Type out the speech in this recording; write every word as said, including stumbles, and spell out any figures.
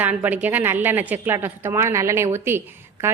On பண்ணிக்கோங்க. நல்லெண்ணெய் செக்கில் சுத்தமான நல்லெண்ணெய் ஊற்றி.